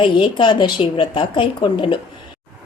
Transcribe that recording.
Ekadashi Vrata ಕೈಕೊಂಡನು.